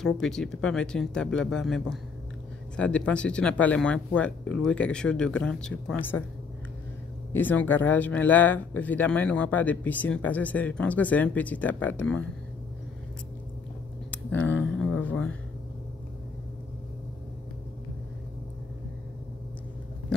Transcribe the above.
Trop petit, je ne peux pas mettre une table là-bas, mais bon. Ça dépend si tu n'as pas les moyens pour louer quelque chose de grand, tu prends ça. Ils ont garage, mais là, évidemment, ils n'auront pas de piscine parce que je pense que c'est un petit appartement. On va voir.